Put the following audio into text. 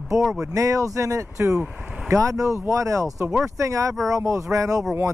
Board with nails in it to God knows what else. The worst thing I ever almost ran over one